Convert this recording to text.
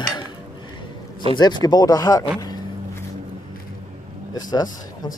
So ein selbstgebauter Haken ist das.